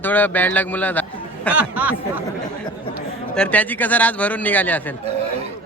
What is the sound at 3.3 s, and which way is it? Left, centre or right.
A man's voice, centre.